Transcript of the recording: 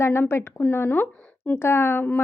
దండం పెట్టుకున్నాను. ఇంకా.